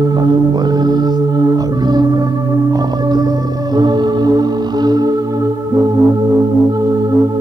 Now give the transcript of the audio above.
My ways are even harder.